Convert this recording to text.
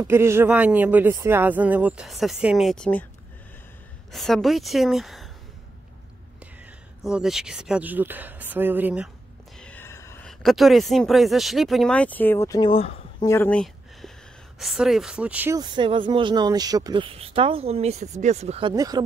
Переживания были связаны вот со всеми этими событиями. Лодочки спят, ждут свое время, которые с ним произошли, понимаете, и вот у него нервный срыв случился, и, возможно, он еще плюс устал. Он месяц без выходных работал.